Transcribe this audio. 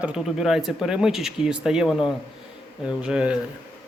Тут убираються перемичечки і стає воно вже.